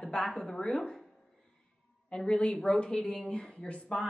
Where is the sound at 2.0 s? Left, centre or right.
Centre.